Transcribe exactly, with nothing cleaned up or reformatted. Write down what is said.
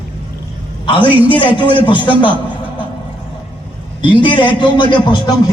അവർ ഇന്ത്യയിലെ ഏറ്റവും വലിയ പ്രശ്നം എന്താ? ഇന്ത്യയിലെ ഏറ്റവും വലിയ പ്രശ്നം.